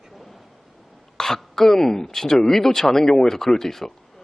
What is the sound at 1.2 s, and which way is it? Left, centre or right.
Throat clearing, centre.